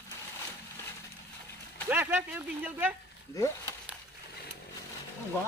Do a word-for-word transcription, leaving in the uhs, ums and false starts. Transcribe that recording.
Gue, gue, kayak ginjal gue. Hindi. Enggak.